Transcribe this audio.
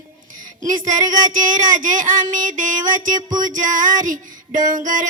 निसर्गाचे राजे आम्ही, देवाचे पुजारी, डोंगर.